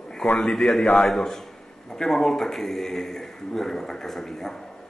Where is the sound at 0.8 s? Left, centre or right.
Left.